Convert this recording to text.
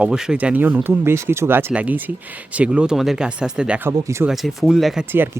অবশ্যই জানিও। নতুন বেশ কিছু গাছ লাগিয়েছি, সেগুলোও তোমাদেরকে আস্তে আস্তে দেখাবো। কিছু গাছের ফুল দেখাচ্ছি আর।